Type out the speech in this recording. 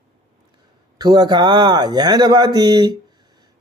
ထိုအခါ ရဟန်းတစ်ပါးသည်